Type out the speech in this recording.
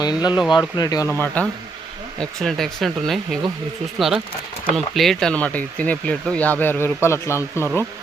ఇళ్ళల్లో వాడుకునేటివి అన్నమాట. Excellent excellent ఉన్నాయి. ఇగో ఇవి చూస్తున్నారా, మనం ప్లేట్ అనమాట. ఇది తినే ప్లేట్ 50-60 రూపాయలు అట్లా అంటున్నారు.